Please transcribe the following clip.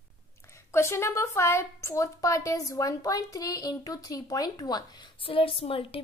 Question number 5, fourth part is 1.3 into 3.1. So let's multiply.